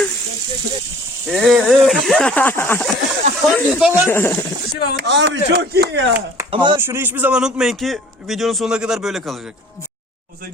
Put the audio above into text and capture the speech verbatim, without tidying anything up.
Eee. Abi çok iyi ya. Ama şunu hiçbir zaman unutmayın ki videonun sonuna kadar böyle kalacak.